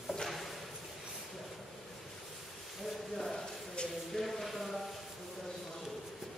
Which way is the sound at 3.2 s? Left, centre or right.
Centre.